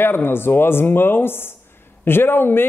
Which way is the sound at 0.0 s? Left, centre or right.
Left.